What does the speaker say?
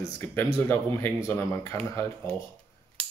Dieses Gebämsel da rumhängen, sondern man kann halt auch.